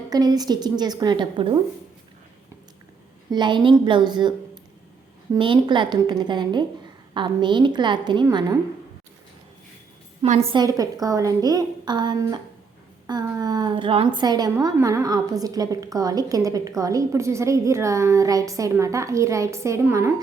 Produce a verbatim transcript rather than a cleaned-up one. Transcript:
అనేది స్టిచ్చింగ్ చేసుకునేటప్పుడు lining blouse main cloth ఉంటుంది కదండి, ఆ మెయిన్ క్లాత్ని మనం మన సైడ్ పెట్టుకోవాలండి. రాంగ్ సైడ్ ఏమో మనం ఆపోజిట్లో పెట్టుకోవాలి, కింద పెట్టుకోవాలి. ఇప్పుడు చూసారా, ఇది రైట్ సైడ్ అన్నమాట. ఈ రైట్ సైడ్ మనం.